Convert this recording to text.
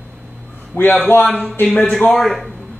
We have one in Medjugorje.